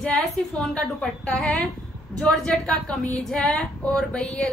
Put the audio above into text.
है, शिफॉन का दुपट्टा है, जॉर्जेट का कमीज है और भाई ये।